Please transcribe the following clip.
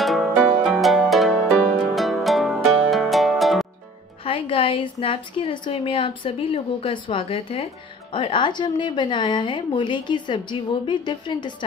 Hi guys, naps की रसोई में आप सभी लोगों का स्वागत है। और आज हमने बनाया है मूली की सब्जी, वो भी डिफरेंट स्टाइल।